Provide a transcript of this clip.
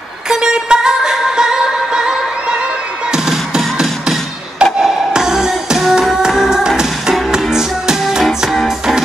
금요일 밤. 오늘도 달빛은 나의.